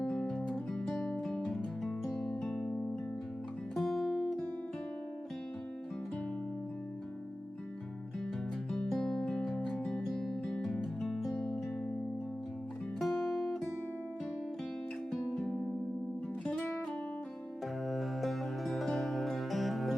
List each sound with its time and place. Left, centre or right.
0.0 s music: centre
3.8 s music: centre
9.0 s music: centre
11.3 s music: centre
13.0 s music: centre
16.4 s music: centre
17.8 s music: centre